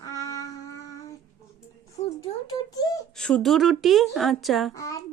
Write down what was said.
শুধু রুটি। শুধু রুটি, আচ্ছা। আর।